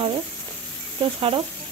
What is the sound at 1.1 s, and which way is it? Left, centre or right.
Speech, right.